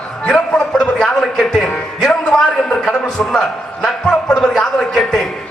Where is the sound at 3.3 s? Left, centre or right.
Centre.